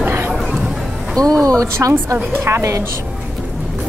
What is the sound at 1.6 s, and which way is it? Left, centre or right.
A woman's voice, right.